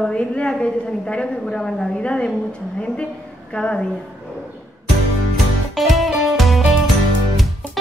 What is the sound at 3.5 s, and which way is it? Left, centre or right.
Speech, centre.